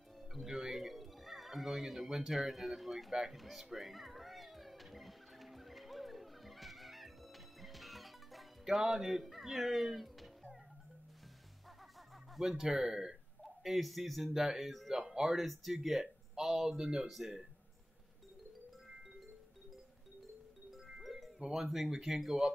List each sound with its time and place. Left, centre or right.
0.3 s music: centre
0.6 s a sound: centre
2.3 s speech: centre
3.3 s music: centre
8.6 s speech: centre
12.4 s speech: centre
12.6 s speech: centre
13.4 s speech: centre
14.3 s speech: centre
20.7 s music: centre
21.6 s speech: centre